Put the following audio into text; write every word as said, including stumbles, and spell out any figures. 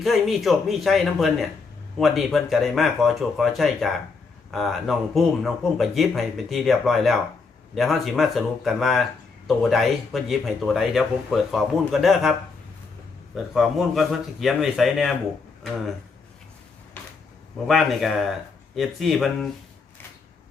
เคยมีโชคมีชัยนำเพิ่นเนี่ยงวดนี้เพิ่นก็ได้มาขอโชคขอชัยจากอ่าน้องพุ่มน้องพุ่มก็หยิบให้เป็นที่เรียบร้อยแล้ว เดี๋ยวเฮาสิมาสรุปกันว่าตัวใดเพิ่นหยิบให้ตัวใดเดี๋ยวผมเปิดข้อมูลก่อนเด้อครับ เปิดข้อมูลก่อนเพิ่นสิเขียนไว้ไสแน่บุเออ เมื่อวานนี่ก็ เอฟ ซี เพิ่น